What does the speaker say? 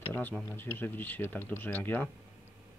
Teraz mam nadzieję, że widzicie je tak dobrze jak ja.